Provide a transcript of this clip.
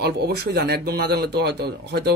অবশ্যই জানে, একদম না জানলে তো হয়তো হয়তো।